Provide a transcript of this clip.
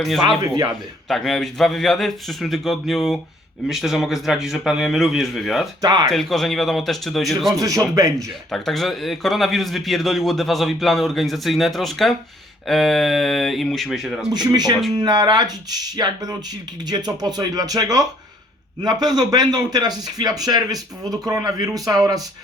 Dwa Pewnie, że nie było. Wywiady. Tak, miały być dwa wywiady. W przyszłym tygodniu myślę, że mogę zdradzić, że planujemy również wywiad. Tak. Tylko że nie wiadomo też, czy dojdzie do Czy koncert się skutku. odbędzie. Tak, także koronawirus wypierdolił What the Fuzzowi plany organizacyjne troszkę i musimy się teraz Musimy się przegrupować. Naradzić, jak będą odcinki, gdzie, co, po co i dlaczego. Na pewno będą, teraz jest chwila przerwy z powodu koronawirusa oraz